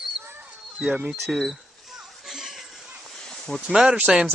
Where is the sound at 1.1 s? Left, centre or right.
Centre.